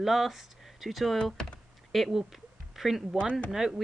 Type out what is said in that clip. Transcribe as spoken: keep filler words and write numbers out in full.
Last tutorial, it will print one. No, we